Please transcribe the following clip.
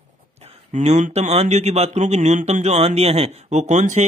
न्यूनतम आंधियों की बात करूं कि न्यूनतम जो आंधियां हैं वो कौन से